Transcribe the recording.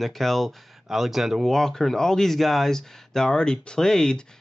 Nickeil Alexander-Walker, and all these guys that already played.